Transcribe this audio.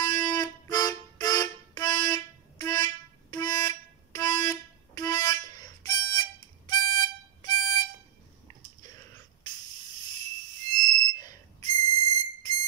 (no speech)